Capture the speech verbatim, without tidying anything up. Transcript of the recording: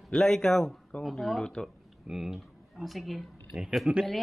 La, ikaw. Ikaw magluluto. Mm. Oh, sige. Ayun. Galing.